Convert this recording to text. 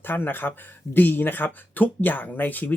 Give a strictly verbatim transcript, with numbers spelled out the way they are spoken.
ท่านนะครับ ดีนะครับ ทุกอย่างในชีวิต